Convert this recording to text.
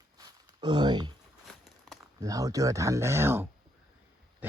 เอ้ย เราเจอท่านแล้ว